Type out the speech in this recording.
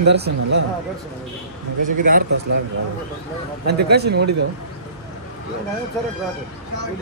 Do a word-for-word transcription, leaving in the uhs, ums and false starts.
दर्शनाला. हा, दर्शन. त्याचे किती आठ तास लागला आणि ते कशी ओढी? नाही, सरळ राहतो.